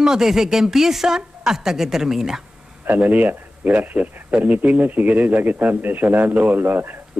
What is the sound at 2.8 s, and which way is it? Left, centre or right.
Speech, right.